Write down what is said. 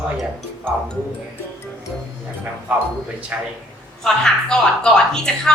ก็อยากมีความรู้ไง อยากนำความรู้ไปใช้ ขอถามก่อนก่อนที่จะเข้า